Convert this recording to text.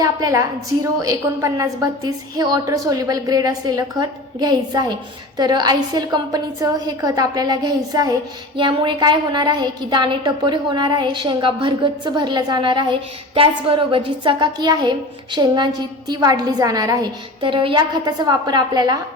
आपल्याला 04932 हे water soluble grade असलेलं खत घ्यायचं आहे. तर ICL कंपनीचं हे खत आपल्याला घ्यायचं आहे. यामुळे काय होणार आहे की दाणे टपोरे होणार आहे, शेंगा भरगच्च भरल्या जाणार आहे, त्याचबरोबर जी चकाकी आहे शेंगांची ती वाढली जाणार आहे. तर या खताचा वापर आपल्याला